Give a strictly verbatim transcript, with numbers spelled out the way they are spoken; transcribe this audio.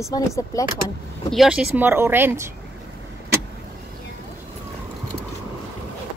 This one is the black one. Yours is more orange.